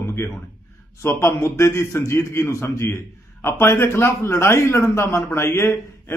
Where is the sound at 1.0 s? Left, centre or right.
Left.